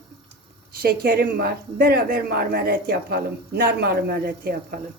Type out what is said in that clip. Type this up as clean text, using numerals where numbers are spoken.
Şekerim var. Beraber marmelat yapalım. Nar marmelatı yapalım.